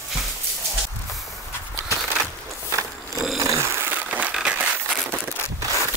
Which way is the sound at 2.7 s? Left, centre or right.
Right.